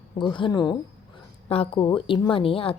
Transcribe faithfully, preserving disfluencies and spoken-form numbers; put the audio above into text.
గుహను నాకు ఇమ్మని.